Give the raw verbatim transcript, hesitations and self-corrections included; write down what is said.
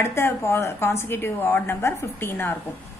அடுத்த consecutive add number ஃபிஃப்டீனாக இருக்கும்.